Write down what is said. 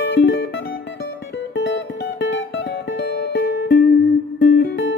(no speech)